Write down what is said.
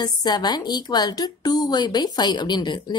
7 equal to 2y by 5 அப்படின்றது.